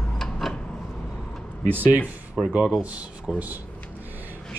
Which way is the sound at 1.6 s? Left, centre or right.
Right.